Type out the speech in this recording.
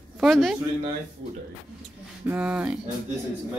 4 day? 3 night, 4 day. Nice. And this is.